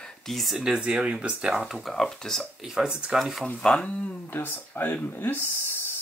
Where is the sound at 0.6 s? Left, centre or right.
Centre.